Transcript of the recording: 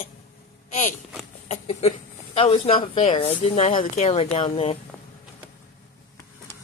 Hey! That was not fair. I did not have the camera down there.